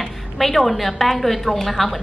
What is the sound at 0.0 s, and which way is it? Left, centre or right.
A woman's voice, centre.